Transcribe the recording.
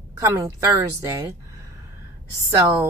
coming Thursday. So